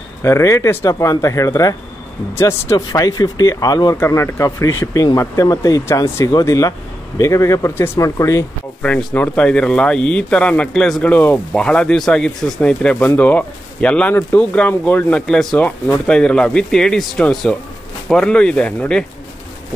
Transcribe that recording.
Rate ಎಷ್ಟಪ್ಪ ಅಂತ ಹೇಳಿದ್ರೆ just 550, all over Karnataka free shipping. ಮತ್ತೆ ಮತ್ತೆ ಈ ಚಾನ್ಸ್ ಸಿಗೋದಿಲ್ಲ, ಬೇಗ ಬೇಗ ಪರ್ಚೇಸ್ ಮಾಡ್ಕೊಳ್ಳಿ. ಫ್ರೆಂಡ್ಸ್, ನೋಡ್ತಾ ಇದ್ದೀರಲ್ಲ, ಈ ಥರ ನಕ್ಲೆಸ್ಗಳು ಬಹಳ ದಿವಸ ಆಗಿತ್ತು ಸ್ನೇಹಿತರೆ ಬಂದು. ಎಲ್ಲಾನು 2 gram gold necklace ನೋಡ್ತಾ ಇದ್ದೀರಲ್ಲ, ವಿತ್ ಏಡಿ ಸ್ಟೋನ್ಸು, ಪರ್ಲು ಇದೆ ನೋಡಿ.